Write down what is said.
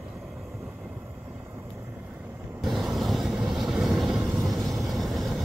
(no speech)